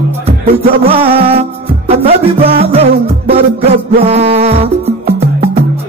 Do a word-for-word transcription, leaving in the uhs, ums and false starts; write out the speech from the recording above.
Mujtaba annabi ba zan barka ba.